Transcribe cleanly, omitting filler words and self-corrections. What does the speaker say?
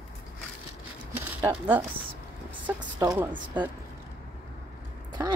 Picked up this, $6, but kind